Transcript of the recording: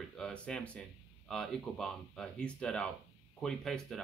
Samson Ebukam, he stood out. Kwity Paye stood out.